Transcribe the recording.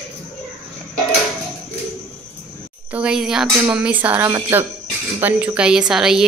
तो गाइस यहाँ पे मम्मी सारा मतलब बन चुका है ये सारा, ये।